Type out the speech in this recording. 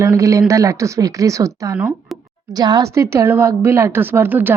ಲಟ್ಟಿಸ್ಬೇಕ್ರಿ ಸುತ್ತಾನು. ಜಾಸ್ತಿ ತೆಳುವಾಗಿ ಭೀ ಲಟ್ಟಿಸ್ಬಾರ್ದು.